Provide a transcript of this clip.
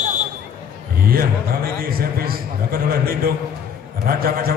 Iya, kali ini servis dilakukan oleh Lindung. Rancang-rancang.